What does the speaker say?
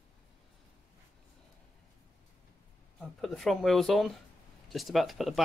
I put the front wheels on, just about to put the back.